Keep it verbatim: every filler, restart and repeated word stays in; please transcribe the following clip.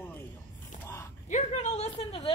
Fuck. You're gonna listen to this?